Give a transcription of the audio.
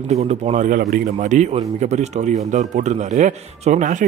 கொண்டு போனார்கள் அப்படிங்கிற மாதிரி ஒரு மிகப்பெரிய ஸ்டோரி வந்து அவர் போட்டிருந்தாரு. So national